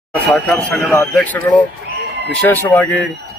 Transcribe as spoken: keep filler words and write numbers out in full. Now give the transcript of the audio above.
ಸಹಕಾರ ಸಂಘದ ಅಧ್ಯಕ್ಷಗಳು ವಿಶೇಷವಾಗಿ.